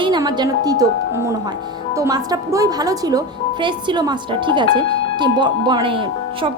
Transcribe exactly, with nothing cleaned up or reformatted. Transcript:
আমার যেন তিতো মনে হয়। তো মাছটা পুরোই ভালো ছিল, ফ্রেশ ছিল মাছটা, ঠিক আছে, কি মানে সব।